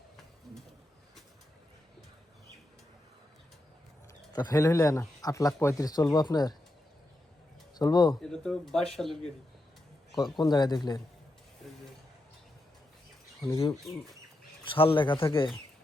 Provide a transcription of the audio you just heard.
তা ফেল হইলে না 8,35,000 চলবো আপনার? চলবো? এটা তো 22 সালের গাড়ি। কোন জায়গায় দেখলেন? মানে কি সাল লেখা থাকে?